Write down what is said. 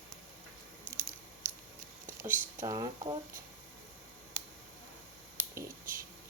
Ось так от. І.